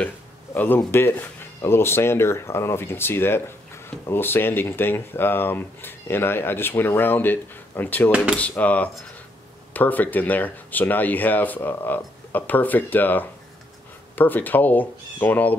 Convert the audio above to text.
A little bit, a little sander. I don't know if you can see that, a little sanding thing, and I just went around it until it was perfect in there. So now you have a perfect hole going all the